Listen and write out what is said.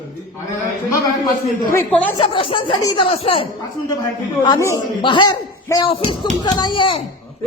तुम्ही कोणाच्या प्रश्नांसाठी इथं बसलाय? 5 मिनिटं बाहेर. आम्ही बाहेर, हे ऑफिस तुमचं नाहीये.